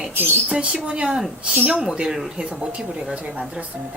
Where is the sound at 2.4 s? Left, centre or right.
Right.